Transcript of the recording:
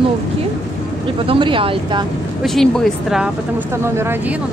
И потом Риальто. Очень быстро, потому что номер один у